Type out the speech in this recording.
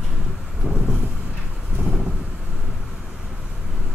(no speech)